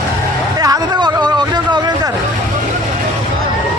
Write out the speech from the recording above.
એ હાથ તો ઓગણે ઓગણે કર.